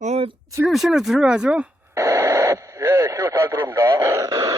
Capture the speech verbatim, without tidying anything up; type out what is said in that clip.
어, 지금 신호 들어가죠? 예, 신호 잘 들어옵니다.